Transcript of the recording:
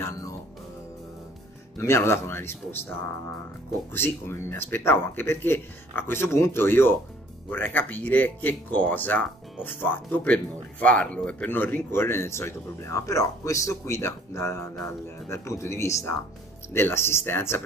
Hanno dato una risposta così come mi aspettavo, anche perché a questo punto io vorrei capire che cosa ho fatto per non rifarlo e per non rincorrere nel solito problema. Però questo qui dal punto di vista dell'assistenza.